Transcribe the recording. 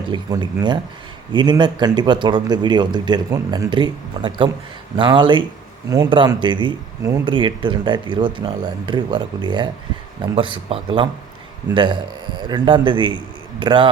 Click பண்ணிக்கோங்க. இனிமேல் கண்டிப்பாக தொடர்ந்து வீடியோ வந்துக்கிட்டே இருக்கும். நன்றி, வணக்கம். நாளை 3ஆம் தேதி 3/8/2024 அன்று வரக்கூடிய நம்பர்ஸ் பார்க்கலாம். இந்த 2ஆம் தேதி ட்ரா.